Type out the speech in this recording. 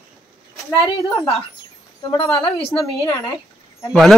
എല്ലാരും ഇത് കണ്ടോ, നമ്മുടെ വല വീശുന്ന മീനാണേ. വല.